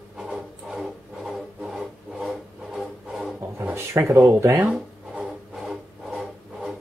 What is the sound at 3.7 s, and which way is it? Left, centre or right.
Speech, right.